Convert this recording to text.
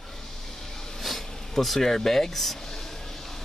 Possui airbags.